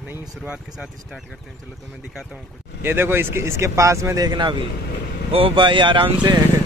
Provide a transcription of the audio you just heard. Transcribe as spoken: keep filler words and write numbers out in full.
नई शुरुआत के साथ स्टार्ट करते हैं। चलो तो मैं दिखाता हूँ कुछ। ये देखो इसके इसके पास में देखना अभी। ओ भाई आराम से।